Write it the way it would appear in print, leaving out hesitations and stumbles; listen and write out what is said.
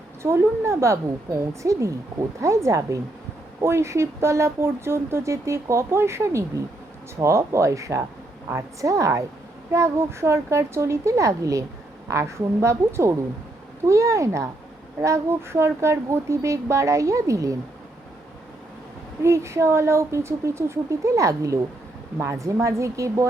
চলুন না বাবু, পৌঁছে দিই। কোথায় যাবেন? ওই শিবতলা পর্যন্ত যেতে ক পয়সা নিবি? 6 পয়সা। আচ্ছা আয়। রাঘব সরকার চলিতে লাগিলেন। আসুন বাবু, চড়ুন। তুই আয় না। রাঘব সরকার গতিবেগ বাড়াইয়া দিলেন। রিকশাওয়ালাও পিছু পিছু ছুটিতে লাগিল। মাঝে মাঝে কেবল।